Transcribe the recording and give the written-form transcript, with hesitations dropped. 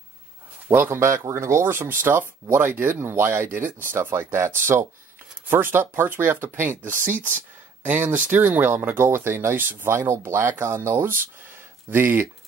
Welcome back. We're going to go over some stuff, what I did and why I did it and stuff like that. So, first up, parts we have to paint. The seats and the steering wheel. I'm going to go with a nice vinyl black on those. The